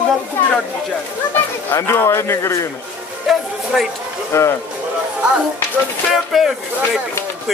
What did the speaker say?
Kumbira kuti mbichana. Handiwo wainingirina. Every Friday. Pepe every Friday.